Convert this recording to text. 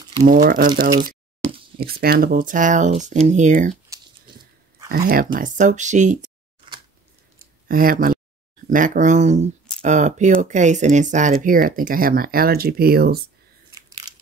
More of those expandable towels in here. I have my soap sheet. I have my macaron pill case, and inside of here, I think I have my allergy pills.